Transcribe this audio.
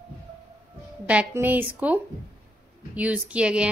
Back में इसको use किया गया।